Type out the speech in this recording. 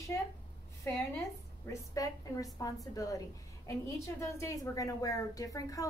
Fairness, respect, and responsibility. And each of those days we're going to wear different colors.